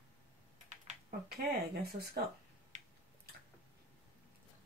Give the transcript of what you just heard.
Okay, I guess let's go.